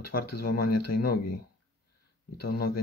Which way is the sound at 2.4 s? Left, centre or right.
Left.